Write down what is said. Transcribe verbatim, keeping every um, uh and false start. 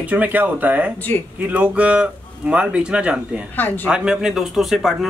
Actual में क्या होता है जी कि लोग माल बेचना जानते हैं। हाँ जी। आज मैं अपने दोस्तों से, पार्टनर।